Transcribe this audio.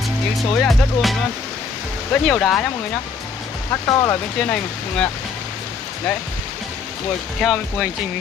Tiếng suối là rất ồn luôn. Rất nhiều đá nhá mọi người nhá. Thác to là bên trên này mà mọi người ạ. Đấy. Mọi người theo mình cùng hành trình.